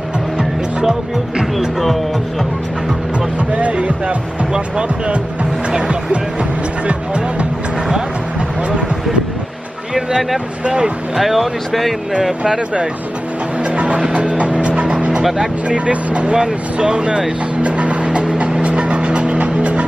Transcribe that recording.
It's so beautiful also. For stay, it have one hotel, like cafe. You stay all of huh? All of Here I never stayed. I only stay in Paradise. But actually this one is so nice.